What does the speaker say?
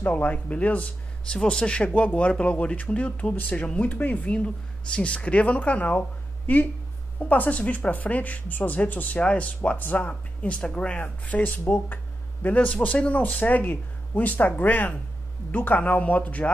Dá o like, beleza? Se você chegou agora pelo algoritmo do YouTube, seja muito bem-vindo, se inscreva no canal e vamos passar esse vídeo para frente nas suas redes sociais, WhatsApp, Instagram, Facebook, beleza? Se você ainda não segue o Instagram do canal Moto Diário,